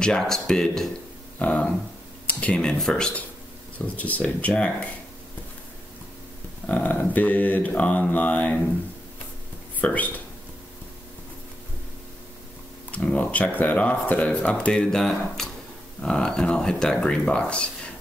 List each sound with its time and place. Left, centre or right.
0.0 s speech: centre
1.4 s speech: centre
6.7 s mantra: left
9.8 s mantra: centre
12.9 s speech: centre